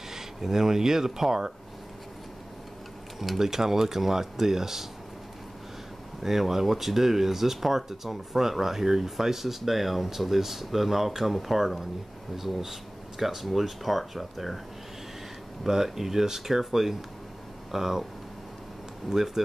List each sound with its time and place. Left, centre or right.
0.1 s speech: centre
3.2 s speech: centre
6.2 s speech: centre
15.6 s speech: centre
19.0 s speech: centre